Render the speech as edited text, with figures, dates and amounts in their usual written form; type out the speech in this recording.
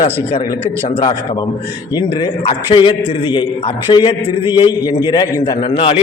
ராசிக்காரர்களுக்கு சந்திராஷ்டமம். இன்று அக்ஷய திருதியை. அக்ஷய திருதியை என்கிற இந்த நன்னாளில்.